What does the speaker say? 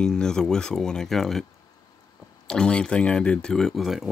As a whistle when I got it. The only thing I did to it was I